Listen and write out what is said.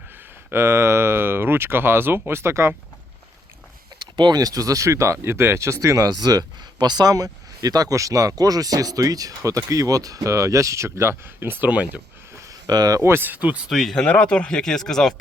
Ручка газу ось така. Повністю зашита іде частина з пасами. І також на кожусі стоїть отакий от ящичок для інструментів. Ось тут стоїть генератор, як я сказав.